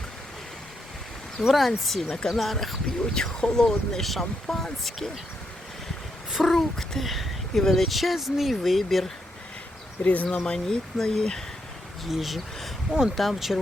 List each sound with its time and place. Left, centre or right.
1.4 s speech: centre
6.3 s speech: centre
10.0 s speech: left
10.3 s speech: centre
12.0 s speech: centre